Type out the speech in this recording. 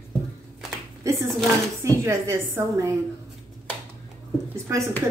This is one who sees you as their soulmate. This person could